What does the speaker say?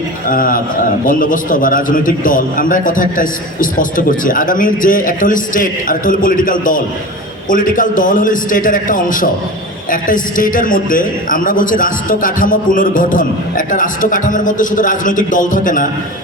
বন্দোবস্ত বা রাজনৈতিক দল, আমরা কথা একটা স্পষ্ট করছি। আগামীর যে একটা হলো স্টেট আর একটা হলো পলিটিক্যাল দল। পলিটিক্যাল দল হলো স্টেটের একটা অংশ। একটা স্টেটের মধ্যে আমরা বলছি রাষ্ট্র কাঠামো পুনর্গঠন। একটা রাষ্ট্র কাঠামোর মধ্যে শুধু রাজনৈতিক দল থাকে না।